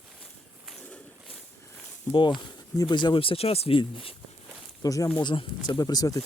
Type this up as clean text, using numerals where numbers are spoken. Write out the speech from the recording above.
Бо ніби з'явився час вільний, тож я можу себе присвятити.